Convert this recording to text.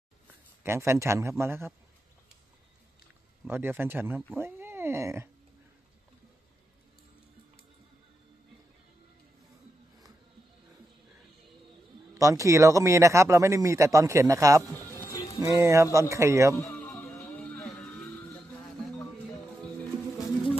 แก๊งแฟนฉันครับมาแล้วครับ ล้อเดียวแฟนฉันครับ ตอนขี่เราก็มีนะครับเราไม่ได้มีแต่ตอนเข็นนะครับ นี่ครับตอนขี่ครับ